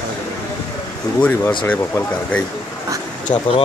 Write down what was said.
ګوري به سړی په خپل کار کوي. چا پروا.